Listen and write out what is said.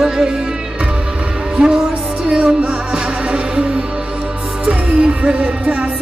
You're still my favorite.